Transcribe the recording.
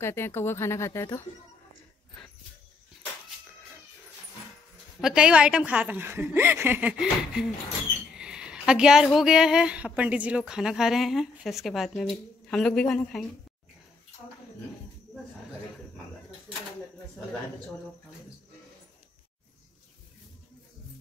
कहते हैं कौवा खाना खाता है तो और कई आइटम खाता हूँ। अग्यार हो गया है, अब पंडित जी लोग खाना खा रहे हैं, फिर उसके बाद में भी हम लोग भी खाना खाएंगे।